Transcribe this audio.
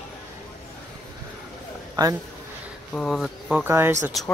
Well guys, the tour.